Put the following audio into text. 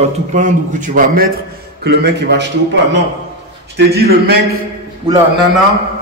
Vas tout peindre ou que tu vas mettre, que le mec il va acheter ou pas. Non. Je t'ai dit, le mec ou la nana.